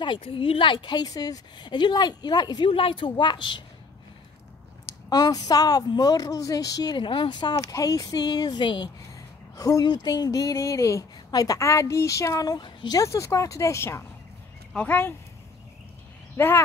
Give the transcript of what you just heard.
You like cases, and if you like to watch unsolved murders and shit and unsolved cases and who you think did it and like the ID channel, just subscribe to that channel, okay? That's how.